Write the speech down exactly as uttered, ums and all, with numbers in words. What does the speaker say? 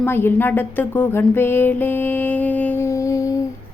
மயில் நடத்து குகன் வேலே.